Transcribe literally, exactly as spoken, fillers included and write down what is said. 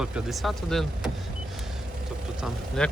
п'ятдесят один. Тобто там, як.